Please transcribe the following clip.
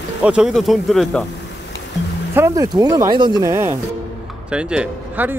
저기도 돈 들어있다. 사람들이 돈을 많이 던지네. 자, 이제 하류.